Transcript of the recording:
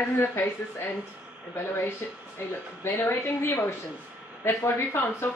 The faces and evaluating the emotions. That's what we found so.